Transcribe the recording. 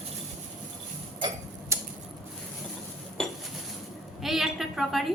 এই একটা ক্রকারি।